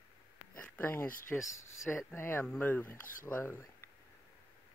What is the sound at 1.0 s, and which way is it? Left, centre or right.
Speech, left.